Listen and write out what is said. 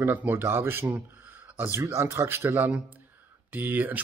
Sogenannten moldawischen Asylantragstellern, die